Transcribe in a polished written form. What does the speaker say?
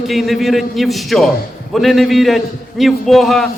Який не вірить ні в що. Вони не вірять ні в Бога,